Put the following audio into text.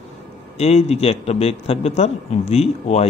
এই দিকে একটা বেগ থাকবে তার VY।